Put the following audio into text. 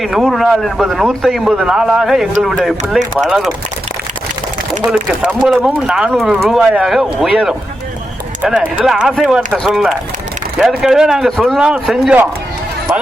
100 நாள் என்பது 150 நாளாக எங்களுடைய பிள்ளை வளரும். உங்களுக்கு சம்பளமும் 400 ரூபாயாக உயரும். ஏன்னா இதெல்லாம் ஆசை வார்த்தை சொல்ல, ஏற்கனவே நாங்கள் சொன்னோம், செஞ்சோம்.